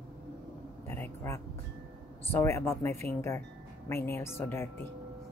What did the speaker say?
That I crack. Sorry about my finger. My nails so dirty.